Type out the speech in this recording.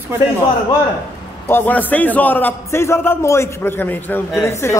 6 horas agora? Ó, agora 6 horas, 6 horas da noite praticamente, né? É, 6